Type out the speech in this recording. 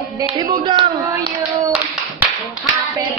Ibog dong. To you. Happy.